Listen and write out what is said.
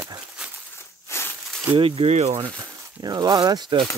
Good grill on it. You know, a lot of that stuff.